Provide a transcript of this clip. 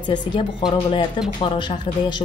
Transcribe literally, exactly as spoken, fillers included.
Buxoro viloyati Buxoro shahrida yashovchi.